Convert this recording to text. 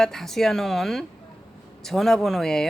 다수야 농원 전화번호예요.